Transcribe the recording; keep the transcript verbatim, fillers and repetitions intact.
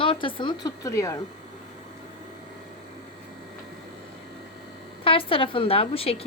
Ortasını tutturuyorum. Ters tarafında bu şekilde.